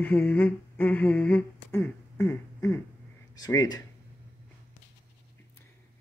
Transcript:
Sweet.